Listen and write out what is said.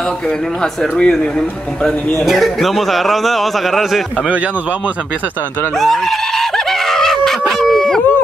Que venimos a hacer ruido, ni venimos a comprar ni mierda. No hemos agarrado nada, vamos a agarrarse. Amigos, ya nos vamos, empieza esta aventura el día de hoy.